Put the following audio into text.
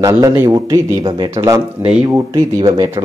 நல்லெண்ணெய் ஊற்றி தீபம் ஏற்றலாம், நெய் ஊற்றி தீபம் ஏற்றலாம்.